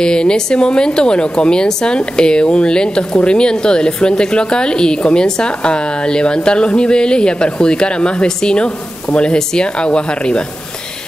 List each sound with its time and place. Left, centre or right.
0.0 s a woman's voice: centre